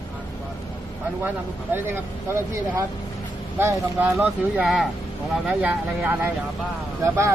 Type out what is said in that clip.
พานุวัฒน์นามไปเลยครับเจ้าหน้าที่นะครับ ได้ทำการล่อซื้อยาของเรานะยาอะไรยาอะไร ยาบ้า ยาบ้า